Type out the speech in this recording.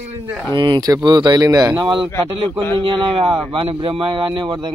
చెప్పు తగిలిందా? నిన్న వాళ్ళు కట్టెలు కొన్ని బ్రహ్మయ్య గారిని.